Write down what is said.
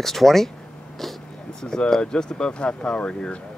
620? This is just above half power here.